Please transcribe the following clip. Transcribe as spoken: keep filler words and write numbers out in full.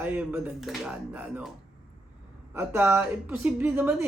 Ay madagdagan na ano. At uh, imposible naman eh.